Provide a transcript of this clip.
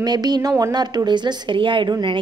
Maybe இன்னும் 1 or 2 டேஸில் சரியாயிடும்னு நினைக்கிறேன்.